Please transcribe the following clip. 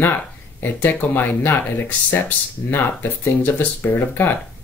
Not, edekomai not, it accepts not the things of the Spirit of God.